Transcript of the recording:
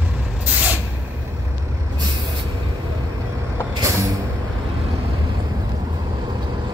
(no speech)